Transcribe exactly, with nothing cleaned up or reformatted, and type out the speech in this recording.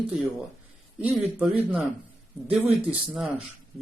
Його і, відповідно, дивитись наш.